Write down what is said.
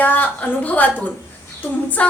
अनुभवातून तुमचा.